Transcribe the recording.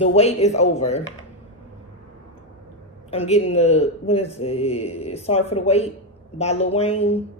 The wait is over. I'm getting the, what is it? Sorry for the Wait by Lil Wayne.